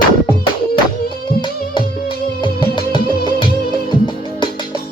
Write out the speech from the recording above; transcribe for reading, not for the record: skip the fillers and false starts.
তুমি।